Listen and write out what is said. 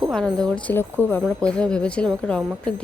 খুব আনন্দ করছিল খুব। আমরা প্রথমে ভেবেছিলাম ওকে রং মাখতে।